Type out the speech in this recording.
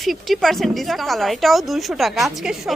50% discount colour, এটাও 200 টাকা। আজকে।